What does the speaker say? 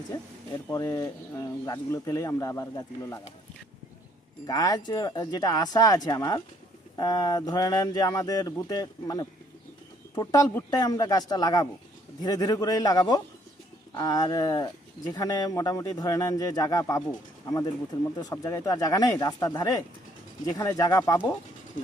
এরপরে গাছগুলো পেলেই আমরা আবার গাছগুলো লাগাবো। গাছ যেটা আশা আছে আমার, ধরে নেন যে আমাদের বুথে মানে টোটাল বুথটাই আমরা গাছটা লাগাবো, ধীরে ধীরে করেই লাগাবো। আর যেখানে মোটামুটি ধরে নেন যে জায়গা পাবো, আমাদের বুথের মধ্যে সব জায়গায় তো আর জায়গা নেই, রাস্তার ধারে যেখানে জায়গা পাবো।